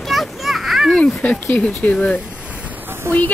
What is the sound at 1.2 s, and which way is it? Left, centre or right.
Speech, left.